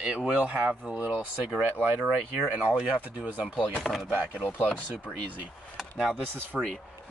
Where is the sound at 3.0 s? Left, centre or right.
Right.